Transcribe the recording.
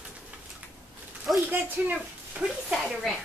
Oh, you got to turn the pretty side around.